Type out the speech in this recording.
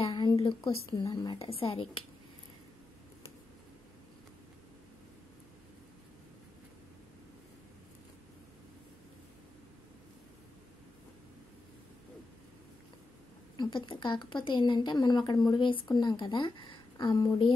Grand look వస్తుంది అనమాట శారీకి. కాకపోతే ఏంటంటే మనం అక్కడ ముడి వేసుకున్నాం కదా, ఆ ముడి.